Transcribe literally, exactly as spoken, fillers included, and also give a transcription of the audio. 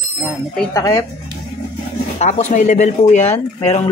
Ayan, ito yung takip. Tapos may level po yan. Merong